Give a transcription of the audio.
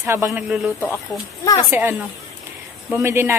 Habang nagluluto ako. Kasi ano, bumili na.